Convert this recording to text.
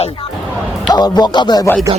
আবার বকা দেয় বাইকার।